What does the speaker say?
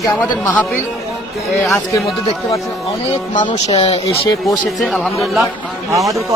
আমাদের মাহফিল আজকের মধ্যে দেখতে পাচ্ছেন অনেক মানুষ এসে পৌঁছেছে আলহামদুলিল্লাহ। আমাদেরকে।